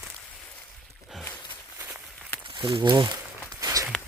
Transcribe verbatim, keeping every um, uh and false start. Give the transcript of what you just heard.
그리고 참.